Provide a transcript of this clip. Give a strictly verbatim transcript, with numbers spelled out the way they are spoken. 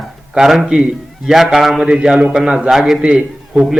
कारण की या काळामध्ये ज्या लोकांना जाग येते, खोकले.